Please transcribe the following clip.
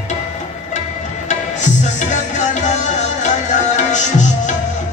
څنګه قلار قلار شوه.